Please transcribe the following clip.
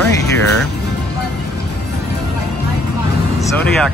Right here, Zodiac.